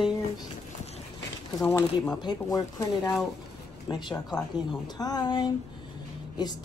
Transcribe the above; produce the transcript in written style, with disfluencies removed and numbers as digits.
Because I want to get my paperwork printed out, make sure I clock in on time. It's